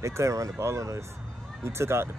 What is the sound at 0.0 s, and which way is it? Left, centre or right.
Speech, right.